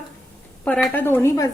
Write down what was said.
पराठा दोन्ही बाजू.